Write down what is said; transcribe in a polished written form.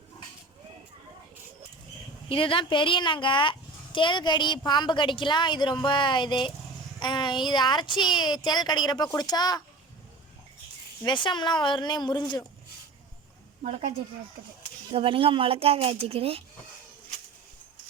இதுதான் பெரிய நாங்கள் தேள் கடி பாம்பு கடிக்கெலாம் இது ரொம்ப இது. இது அரைச்சி தேள் கடிக்கிறப்ப குடித்தா விஷம்லாம் உடனே முறிஞ்சிரும். மிளகா செடி இருக்குது. இங்கே பாருங்க, மிளகா காய்ச்சிக்குது.